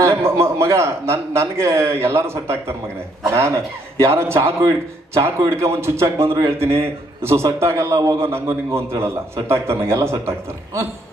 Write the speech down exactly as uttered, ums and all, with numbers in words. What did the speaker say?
ಮ- ಮ- ಮಗ, ನನ್ ನನಗೆ ಎಲ್ಲಾರು ಸೆಟ್ ಆಗ್ತಾರೆ ಮಗನೇ. ನಾನು ಯಾರೋ ಚಾಕು ಹಿಡ್ ಚಾಕು ಹಿಡ್ಕೊಂಬಂದು ಚುಚ್ಚಾಕ್ ಬಂದ್ರು ಹೇಳ್ತೀನಿ, ಸೊ ಸೆಟ್ ಆಗಲ್ಲ ಹೋಗೋ ನಂಗು ನಿಂಗು ಅಂತ ಹೇಳಲ್ಲ. ಸೆಟ್ ಆಗ್ತಾರೆ, ನಂಗೆಲ್ಲ ಸೆಟ್ ಆಗ್ತಾರೆ.